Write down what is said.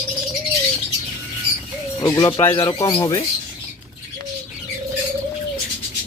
ওগুলো প্রাইস আরও কম হবে।